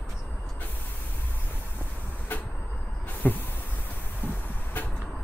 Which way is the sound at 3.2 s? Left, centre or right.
Left.